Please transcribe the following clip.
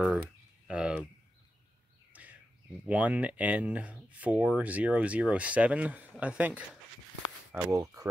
1N4007, I think. I will correct.